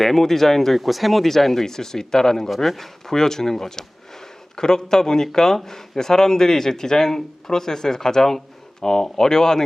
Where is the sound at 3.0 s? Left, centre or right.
Centre.